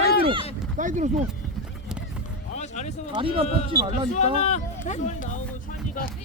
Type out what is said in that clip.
사이드로 줘. 아, 잘했어. 다리만 뻗지 말라니까. 수환이 나오고 찬이가.